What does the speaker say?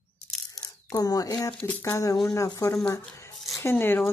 Como he aplicado en una forma generosa.